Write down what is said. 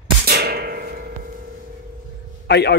8